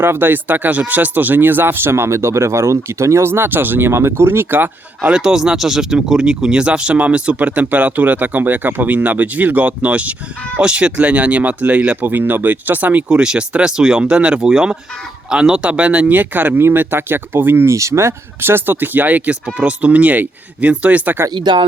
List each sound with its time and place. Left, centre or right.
0.0 s speech: right
5.1 s speech: centre; by 13.1 s right
13.1 s speech: centre; by 17.7 s right
17.7 s speech: right